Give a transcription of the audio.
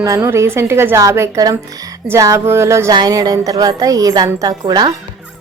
రీసెంట్గా జాబ్ ఎక్కడం, జాబులో జాయిన్ అయిన తర్వాత ఇదంతా కూడా.